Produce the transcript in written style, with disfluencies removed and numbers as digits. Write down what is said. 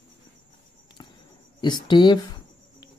Steph.